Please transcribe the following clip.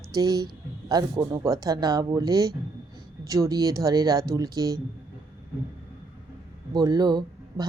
আর কোনো কথা না বলে জড়িয়ে ধরে রাতুলকে, বলল,